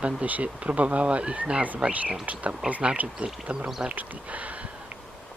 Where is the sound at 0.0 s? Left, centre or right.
Right.